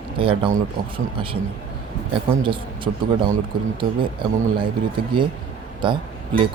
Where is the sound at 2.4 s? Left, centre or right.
Centre.